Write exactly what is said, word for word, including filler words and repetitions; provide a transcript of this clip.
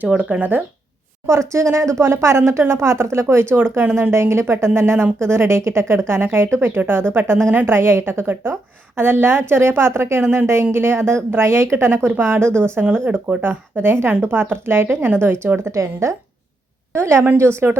കൊടുക്കുന്നത്. കുറച്ച് ഇങ്ങനെ ഇതുപോലെ പരന്നിട്ടുള്ള പാത്രത്തിലൊക്കെ ഒഴിച്ച് കൊടുക്കുകയാണെന്നുണ്ടെങ്കിൽ പെട്ടെന്ന് തന്നെ നമുക്കിത് റെഡിയാക്കിയിട്ടൊക്കെ എടുക്കാനൊക്കെ ആയിട്ട് പറ്റും കേട്ടോ. അത് പെട്ടെന്ന് ഇങ്ങനെ ഡ്രൈ ആയിട്ടൊക്കെ കിട്ടും. അതല്ല ചെറിയ പാത്രമൊക്കെ ആണെന്നുണ്ടെങ്കിൽ അത് ഡ്രൈ ആയി കിട്ടാനൊക്കെ ഒരുപാട് ദിവസങ്ങൾ എടുക്കും കേട്ടോ. അപ്പോൾ അതേ രണ്ട് പാത്രത്തിലായിട്ട് ഞാനത് ഒഴിച്ച് കൊടുത്തിട്ടുണ്ട്. ലെമൺ ജ്യൂസിലോട്ട്.